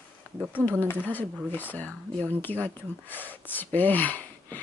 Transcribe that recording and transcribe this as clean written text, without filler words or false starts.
몇 분 뒀는지는 사실 모르겠어요. 연기가 좀 집에.